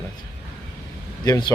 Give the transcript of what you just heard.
છે. જેમ.